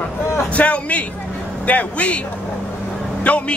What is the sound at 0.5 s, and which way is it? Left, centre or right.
A man's voice, left.